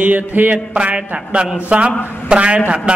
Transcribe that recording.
ធាតុប្រែថាដឹងសពប្រែថា។